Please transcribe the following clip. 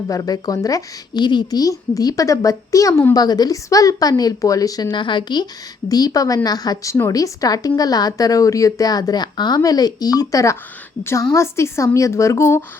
ಬರಬೇಕು ಅಂದರೆ ಈ ರೀತಿ ದೀಪದ ಬತ್ತಿಯ ಮುಂಭಾಗದಲ್ಲಿ ಸ್ವಲ್ಪ ನೇಲ್ ಪಾಲಿಷನ್ನು ಹಾಕಿ ದೀಪವನ್ನು ಹಚ್ಚಿ ನೋಡಿ. ಸ್ಟಾರ್ಟಿಂಗಲ್ಲಿ ಆ ಥರ ಉರಿಯುತ್ತೆ, ಆದರೆ ಆಮೇಲೆ ಈ ಥರ ಜಾಸ್ತಿ ಸಮಯದವರೆಗೂ.